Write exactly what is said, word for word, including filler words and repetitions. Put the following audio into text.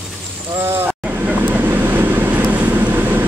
Uh.